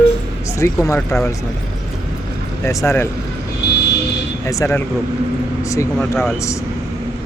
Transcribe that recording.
Shrikumar travels ನೋಡಿ, SRL group, Shrikumar travels.